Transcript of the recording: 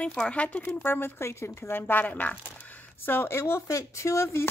24. Had to confirm with Clayton because I'm bad at math. So it will fit two of these.